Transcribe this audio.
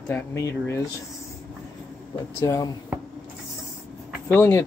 That meter is, but filling it.